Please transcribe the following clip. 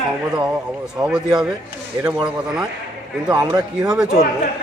সভাপতি হবে এটা বড় কথা নয়, কিন্তু আমরা কীভাবে চলবো।